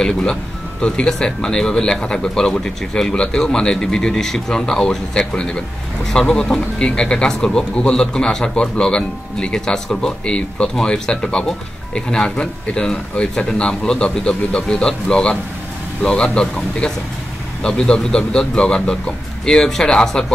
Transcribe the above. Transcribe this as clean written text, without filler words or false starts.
টিউটোরিয়ালগুলো। তো ঠিক আছে, মানে এভাবে লেখা থাকবে পরবর্তী টিউটোরিয়ালগুলোতেও, মানে ভিডিও ডিসক্রিপশনটা অবশ্যই চেক করে নেবেন। সর্বপ্রথম কি একটা কাজ করব, google.com এ আসার পর ব্লগার লিখে সার্চ করব, এই প্রথম ওয়েবসাইটটা পাবো। এখানে আসবেন, এটা ওয়েবসাইটের নাম হলো www.blogger.com, ঠিক আছে, www.blogger.com। এই ওয়েবসাইটে আসার পর